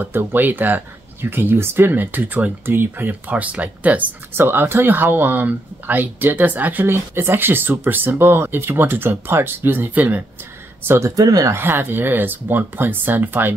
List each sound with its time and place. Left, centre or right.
0.0 s speech: right
11.1 s speech: right
11.5 s speech: right